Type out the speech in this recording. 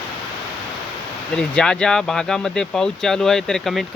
तरी ज्या ज्या भागामध्ये पाऊस चालू आहे, तरी कमेंट.